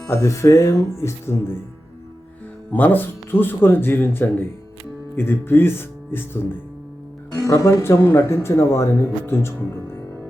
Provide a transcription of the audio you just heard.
అది ఫేమ్ ఇస్తుంది. మనసు చూసుకొని జీవించండి, ఇది పీస్ ఇస్తుంది. ప్రపంచం నటించిన వారిని గుర్తుంచుకుంటుంది.